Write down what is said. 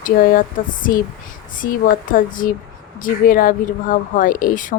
হয়, অর্থাৎ শিব, শিব অর্থাৎ জীব, জীবের আবির্ভাব হয়। এই।